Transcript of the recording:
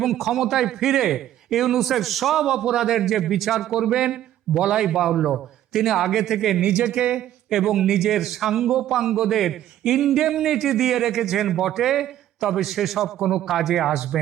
এবং ক্ষমতায় ফিরে ইউনূসের সব অপরাধের যে বিচার করবেন বলাই বাহুল্য। তিনি আগে থেকে নিজেকে এবং নিজের সাঙ্গপাঙ্গদের ইনডেমনিটি দিয়ে রেখেছেন বটে, তবে সেসব কোনো কাজে আসবে।